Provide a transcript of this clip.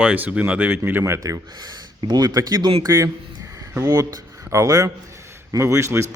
Сюди на 9 мм. Були такі думки, от, але ми вийшли з